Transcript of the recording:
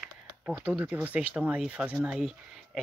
Por tudo que vocês estão aí fazendo aí.